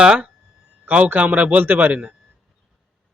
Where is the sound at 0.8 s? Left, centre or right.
Right.